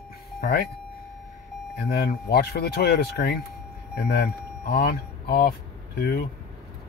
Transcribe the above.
All right. And then watch for the Toyota screen, and then on, off, 2.